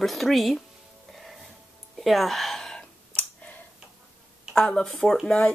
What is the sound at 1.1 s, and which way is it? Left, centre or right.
Music, centre.